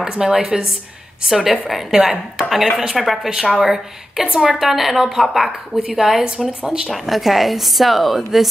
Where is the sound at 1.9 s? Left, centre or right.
Centre.